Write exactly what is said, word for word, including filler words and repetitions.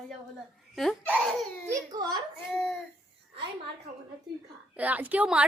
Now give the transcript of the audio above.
হ্যাঁ? তুই কর, আমি মার খাবো না, তুই খা। আজকেও মার।